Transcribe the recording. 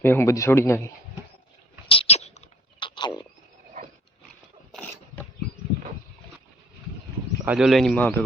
ભેહું બધી છોડી નાખી. આ જો લે એની માં ભેગો.